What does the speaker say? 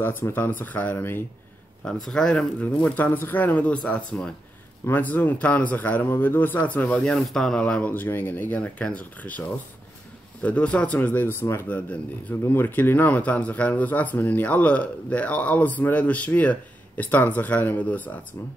עצמו טענת אחרים היא. טענת אחרים, זאגט די גמרא טענת אחרים והודאת עצמו. מ'מיינט צו זאגן טענת אחרים אבער הודאת עצמו, ווייל יענעמ'ס טענה אליין וואלט נישט געווען גענוג, יענער קען זיך דאך נישט אויס. די הודאת עצמו איז דאס וואס מאכט די דין די. זאגט די גמרא כולהו נמי טענת אחרים והודאת עצמו נינהו, אלע די אלעס וואס מ'רעדט דא שבועה איז טענת אחרים והודאת עצמו.